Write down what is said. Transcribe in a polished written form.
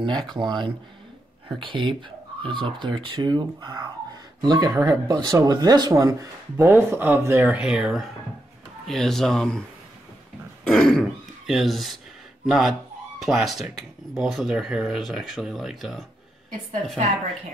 Neckline. Her cape is up there too. Wow. Look at her hair. But so with this one, both of their hair is not plastic. Both of their hair is actually like the... It's the fabric hair.